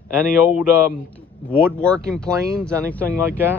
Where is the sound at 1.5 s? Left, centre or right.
Centre.